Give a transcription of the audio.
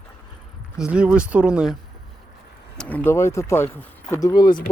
З лівої сторони. Давайте так, подивились.